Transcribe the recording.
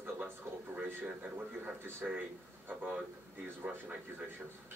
The last cooperation, and what do you have to say about these Russian accusations?